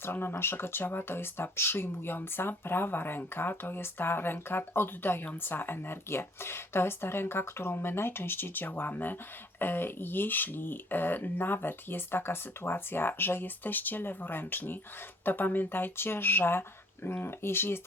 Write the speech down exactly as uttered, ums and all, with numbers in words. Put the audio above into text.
Strona naszego ciała to jest ta przyjmująca, prawa ręka to jest ta ręka oddająca energię. To jest ta ręka, którą my najczęściej działamy. Jeśli nawet jest taka sytuacja, że jesteście leworęczni, to pamiętajcie, że jeśli jesteście